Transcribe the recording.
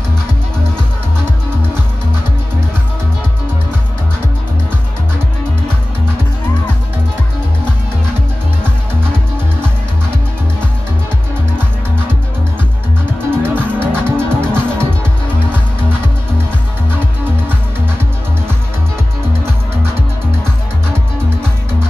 (no speech)